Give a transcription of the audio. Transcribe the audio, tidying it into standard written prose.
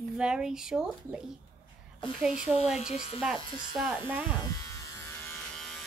Very shortly. I'm pretty sure we're just about to start now.